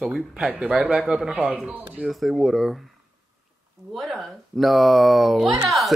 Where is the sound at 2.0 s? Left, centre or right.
Centre.